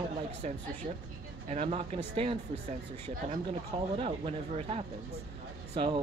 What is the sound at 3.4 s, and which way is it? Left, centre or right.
A woman's voice, centre.